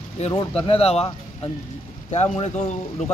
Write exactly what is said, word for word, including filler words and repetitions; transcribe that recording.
ते रोड करण्यात यावा आणि त्यामुळे तो लोक.